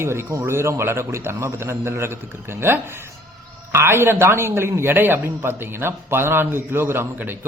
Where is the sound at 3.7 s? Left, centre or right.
Right.